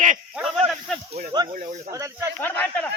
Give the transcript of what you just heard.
ओढ बाहेर त्याला.